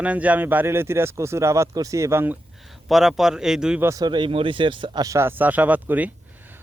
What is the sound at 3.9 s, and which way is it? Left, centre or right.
Speech, right.